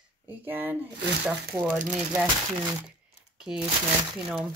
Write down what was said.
Igen, és akkor még vettünk két ilyen finom.